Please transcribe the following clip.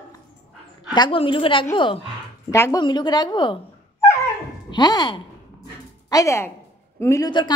ডাকবো মিলুকে, ডাকবো, ডাকবো মিলুকে, ডাকবো। হ্যাঁ, এই দেখ মিলু তোর।